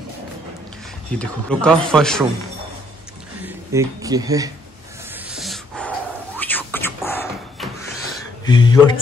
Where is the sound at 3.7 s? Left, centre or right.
Centre.